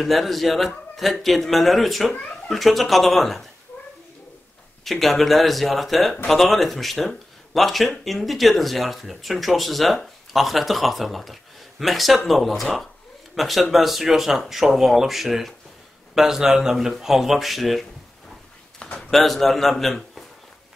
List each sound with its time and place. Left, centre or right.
0.0 s speech: centre
4.8 s a man's voice: centre
18.9 s speech: centre